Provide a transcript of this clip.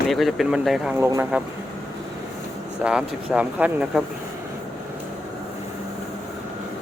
นี่ก็จะเป็นบันไดทางลงนะครับ 33 ขั้นนะครับ